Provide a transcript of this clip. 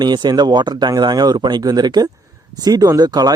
சேர்ந்த water tank தாங்க விற்பனைக்கு வந்திருக்கு. சீட்டு வந்து கலாய்.